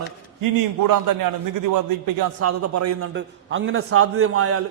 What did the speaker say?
ഇനിയും കൂടാൻ തന്നെയാണ്. നികുതി വർദ്ധിപ്പിക്കാൻ സാധ്യത പറയുന്നുണ്ട്. അങ്ങനെ സാധ്യതമായാൽ